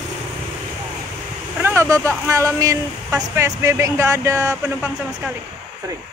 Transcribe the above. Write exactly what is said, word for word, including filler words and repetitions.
Pernah nggak Bapak ngalamin pas P S B B nggak ada penumpang sama sekali? Sering.